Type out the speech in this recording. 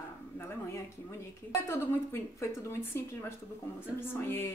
Alemanha, aqui em Munique. Foi tudo muito simples, mas tudo como eu sempre sonhei.